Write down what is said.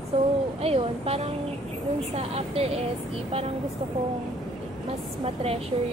So, ayun, parang nung sa after SE, parang gusto kong mas matreasure.